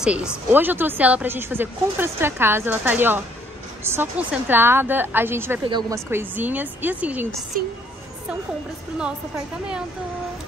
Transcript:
Hoje eu trouxe ela pra gente fazer compras pra casa. Ela tá ali, ó, só concentrada. A gente vai pegar algumas coisinhas. E assim, gente, sim, são compras pro nosso apartamento.